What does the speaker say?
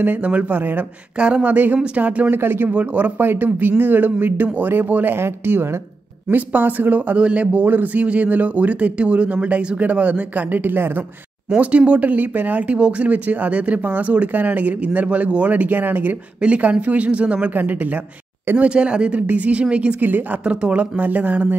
തന്നെ നമ്മൾ പറയണം. കാരണം അദ്ദേഹം സ്റ്റാർട്ട് ലെവലിൽ കളിക്കുമ്പോൾ ഉറപ്പായിട്ടും വിങ്ങുകളും മിഡും ഒരേപോലെ ആക്റ്റീവാണ്. മിസ് പാസുകളോ അതുപോലെ ബോൾ റിസീവ് ചെയ്യുന്നതിലോ ഒരു തെറ്റ് പോലും നമ്മൾ ഡൈസുക്കയുടെ ഭാഗത്ത് നിന്ന് കണ്ടിട്ടില്ലായിരുന്നു. Most importantly penalty ബോക്സിൽ വെച്ച് അദ്ദേഹത്തിന് പാസ് കൊടുക്കാനാണെങ്കിലും ഇന്നലെ പോലെ ഗോൾ അടിക്കാനാണെങ്കിലും വലിയ കൺഫ്യൂഷൻസും നമ്മൾ കണ്ടിട്ടില്ല. എന്ന് വെച്ചാൽ അദ്ദേഹത്തിന് decision making skill അത്രത്തോളം നല്ലതാണെന്ന്.